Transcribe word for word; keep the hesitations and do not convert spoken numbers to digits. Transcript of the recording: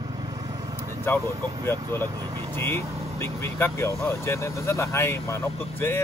Để trao đổi công việc rồi là gửi vị trí, định vị các kiểu nó ở trên nên nó rất là hay mà nó cực dễ.